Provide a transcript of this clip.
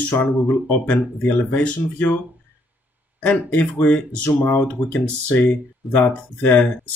One, we will open the elevation view, and if we zoom out, we can see that the